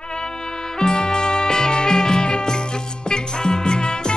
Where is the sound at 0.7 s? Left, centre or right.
Centre.